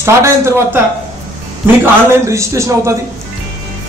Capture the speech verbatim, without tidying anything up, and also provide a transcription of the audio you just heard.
Start అయిన తర్వాత మీకు ఆన్లైన్ రిజిస్ట్రేషన్ అవుతుంది.